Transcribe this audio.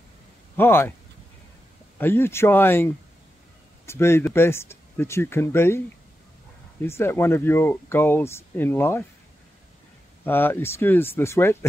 Hi, are you trying to be the best that you can be? Is that one of your goals in life? Excuse the sweat.